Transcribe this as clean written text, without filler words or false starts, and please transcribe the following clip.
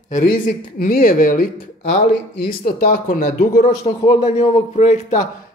Rizik nije velik, ali isto tako na dugoročno holdanje ovog projekta.